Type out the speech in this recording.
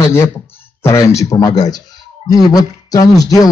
Стараемся помогать. И вот оно сделало.